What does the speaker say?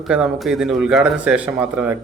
ഒക്കെ നമുക്ക് ഇതിന്റെ ഉദ്ഘാടന ശേഷം മാത്രമേ.